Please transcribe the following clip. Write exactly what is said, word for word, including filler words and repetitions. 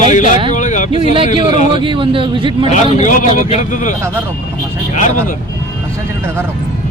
ಇಲಾಖೆ ಒಳಗೆ ನೀವು ಇಲಾಖೆಯವರು ಹೋಗಿ ಒಂದು ವಿಸಿಟ್ ಮಾಡಿ. ಯಾರು ಬರ್ಬೇಕು? ಅದಾರ ಒಬ್ರು ನಮ್ಮ ಅಸಿಸ್ಟೆಂಟ್. ಯಾರು ಬಂದಾರ? ಅಸಿಸ್ಟೆಂಟ್ ಸೆಕ್ರೆಟರಿ ಅದಾರ ಒಬ್ರು.